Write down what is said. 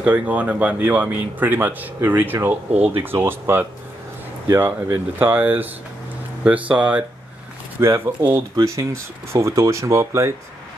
Going on, and by new I mean pretty much original old exhaust, but yeah, and then the tires. This side we have old bushings for the torsion bar plate.